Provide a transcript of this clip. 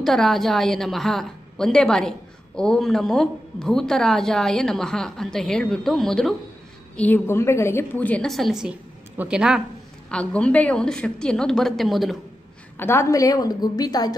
ಭೂತರಾಜಾಯ ನಮಃ. ಒಂದೇ ಬಾರಿ ಓಂ ನಮೋ ಭೂತರಾಜಾಯ ನಮಃ ಅಂತ ಹೇಳಿಬಿಟ್ಟು ಮೊದಲು ಈ ಗೊಂಬೆಗಳಿಗೆ ಪೂಜೆಯನ್ನು ಸಲ್ಲಿಸಿ, ಓಕೆನಾ? ಆ ಗೊಂಬೆಗೆ ಒಂದು ಶಕ್ತಿ ಅನ್ನೋದು ಬರುತ್ತೆ ಮೊದಲು. ಅದಾದಮೇಲೆ ಒಂದು ಗುಬ್ಬಿ ತಾಯ್ತು.